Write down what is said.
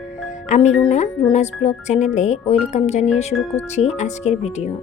আমি রুনা, রুনাস ব্লগ চ্যানেলে welcome জানিয়ে শুরু করছি আজকের ভিডিও।